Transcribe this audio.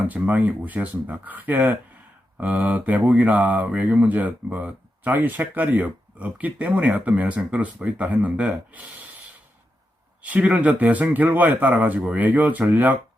전망이 우세했습니다. 크게 대북이나 외교 문제 뭐 자기 색깔이 없기 때문에 어떤 면에서는 그럴 수도 있다 했는데 11월 이제 대선 결과에 따라 가지고 외교 전략